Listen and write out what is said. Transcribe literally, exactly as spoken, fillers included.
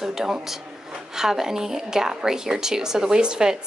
Don't have any gap right here too. So the waist fits.